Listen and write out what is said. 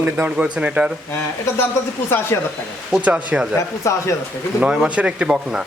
নির্ধারণ করেছেন এটার? হ্যাঁ, এটার দাম চাচ্ছি 85,000 টাকা। 85,000। হ্যাঁ, 85,000 টাকা। কিন্তু 9 মাসের একটি বকনা।